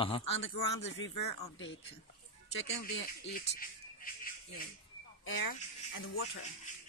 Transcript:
On the ground, the river or lake. Dragon will eat in air and water.